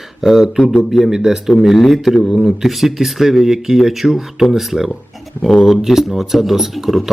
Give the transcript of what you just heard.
Тут об'єм іде 100 мл. Ну, всі ті сливи, які я чув, то не слива. О, дійсно, оце досить крута.